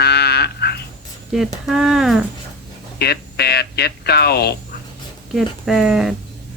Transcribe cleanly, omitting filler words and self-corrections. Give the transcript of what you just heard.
5 75 78 79 78